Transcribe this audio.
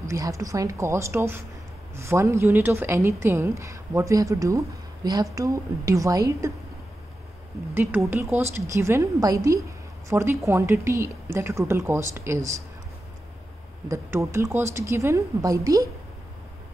We have to find cost of one unit of anything. What we have to do, we have to divide the total cost given by the for the quantity that the total cost is. The total cost given by the